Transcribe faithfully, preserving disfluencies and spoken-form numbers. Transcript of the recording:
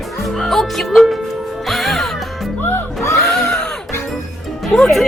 어, 귀엽다. 오,